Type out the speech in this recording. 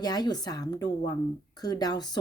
ย้ายอยู่ 3 ดวง คือดาวศุกร์